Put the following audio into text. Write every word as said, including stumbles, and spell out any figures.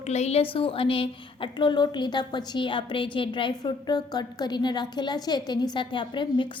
લઈ લેશું અને આટલો લોટ લીધા પછી આપણે જે dry fruit cut કરીને રાખેલા છે તેની સાથે આપણે મિક્સ.